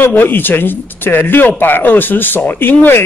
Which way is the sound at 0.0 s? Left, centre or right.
Left.